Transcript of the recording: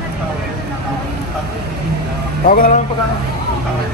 Tawag na lang pag ano.